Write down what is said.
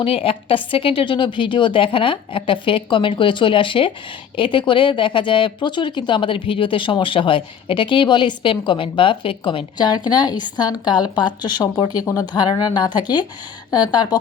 উনি একটা সেকেন্ডের জন্য ভিডিও দেখে না, একটা ফেক কমেন্ট করে চলে আসে। এতে করে দেখা যায় প্রচুর কিন্তু আমাদের ভিডিওতে সমস্যা হয়। এটাকেই বলে স্প্যাম কমেন্ট বা ফেক কমেন্ট। যার কিনা স্থান কাল পাত্র সম্পর্কে কোনো ধারণা না থাকে তার।